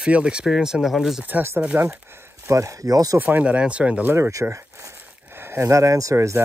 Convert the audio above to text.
Field experience and the hundreds of tests that I've done, but you also find that answer in the literature. And that answer is that